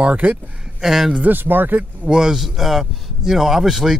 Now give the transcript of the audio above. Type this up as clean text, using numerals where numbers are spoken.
Market, and this market was, obviously